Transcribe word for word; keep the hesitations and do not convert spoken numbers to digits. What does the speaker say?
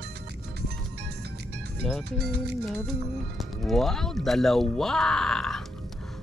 Larin, larin. Wow, dalawa!